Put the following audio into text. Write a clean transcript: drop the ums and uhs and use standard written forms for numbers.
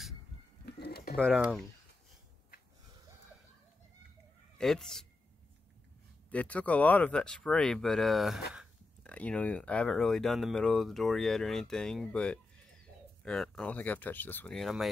But it took a lot of that spray, but you know, I haven't really done the middle of the door yet or anything, but I don't think I've touched this one yet. I may.